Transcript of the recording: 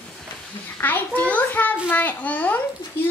I do have my own.